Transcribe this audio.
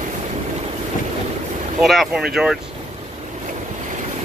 Hold out for me, George.